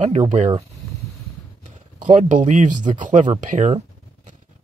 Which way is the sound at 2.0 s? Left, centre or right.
Right.